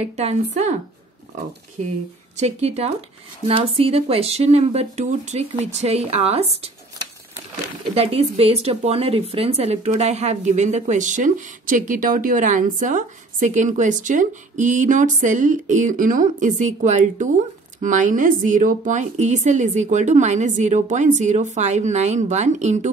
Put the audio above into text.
Correct answer? Okay, check it out. Now see the question number 2 trick which I asked. That is based upon a reference electrode. I have given the question. Check it out your answer. Second question, E naught cell is equal to minus 0. E cell is equal to minus 0.0591 into